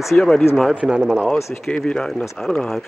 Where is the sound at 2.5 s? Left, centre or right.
Left.